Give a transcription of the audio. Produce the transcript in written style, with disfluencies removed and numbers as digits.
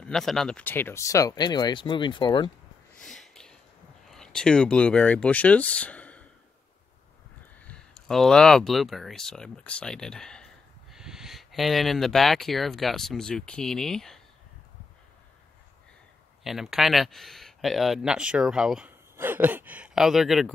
Nothing on the potatoes. So anyways, moving forward. Two blueberry bushes. I love blueberries, so I'm excited. And then in the back here, I've got some zucchini. And I'm kind of not sure how they're going to